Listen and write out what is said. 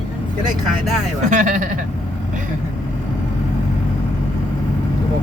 จะได้ขายได้วะ ก็บอก